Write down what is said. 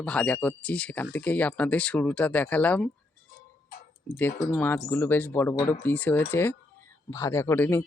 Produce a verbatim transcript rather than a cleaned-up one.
ভাজা করছি, সেখান থেকেই আপনাদের শুরুটা দেখালাম। দেখুন মাছগুলো বেশ বড় বড় পিস হয়েছে, ভাজা করে নিচ্ছি।